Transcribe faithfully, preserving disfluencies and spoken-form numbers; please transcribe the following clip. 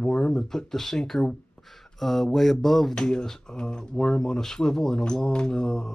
Worm and put the sinker uh, way above the uh, uh, worm on a swivel and a long uh,